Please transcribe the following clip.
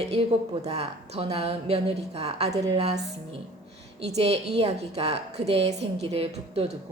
일곱보다 더 나은 며느리가 아들을 낳았으니 이제 이 아기가 그대의 생기를 북돋우고.